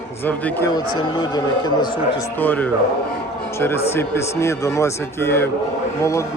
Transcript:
Завдяки оцим людям, які несуть історію через ці пісні, доносять її.